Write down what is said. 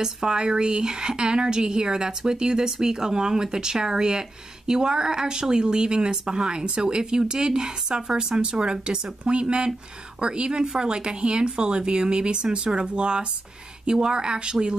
This fiery energy here that's with you this week, along with the Chariot, you are actually leaving this behind. So if you did suffer some sort of disappointment, or even for like a handful of you, maybe some sort of loss, you are actually